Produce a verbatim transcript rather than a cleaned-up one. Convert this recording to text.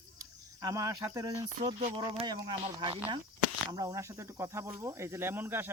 আমার সাথে রয়েছেন শ্রদ্ধ বড় ভাই এবং আমার ভাগিনা, আমরা ওনার সাথে একটু কথা বলবো। এই যে লেমন গাছ।